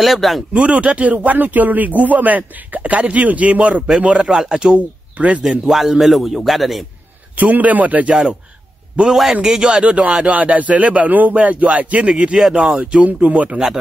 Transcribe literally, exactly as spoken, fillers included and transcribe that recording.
Celeb dang nudo tater wanu cholo ni guvo me kadi tiyo chi mor pe mor twal acho president wal melo Uganda ni chung de mota chalo Bobi Wine gi jo ado don don da celeb nu me jo achini gi tie don chung tu moto ngata.